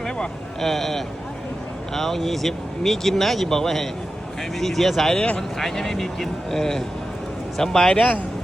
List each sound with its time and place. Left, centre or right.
0.0 s speech: centre
5.1 s speech: left
5.4 s a man's voice: centre